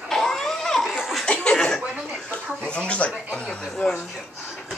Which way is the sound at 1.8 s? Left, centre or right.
Centre.